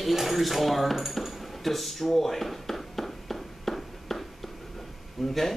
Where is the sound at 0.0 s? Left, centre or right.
Centre.